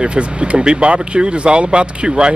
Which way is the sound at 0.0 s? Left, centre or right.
Right.